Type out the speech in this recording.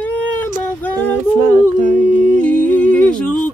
Ma va mouri.